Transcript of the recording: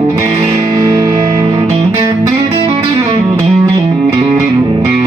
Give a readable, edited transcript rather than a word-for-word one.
(no speech)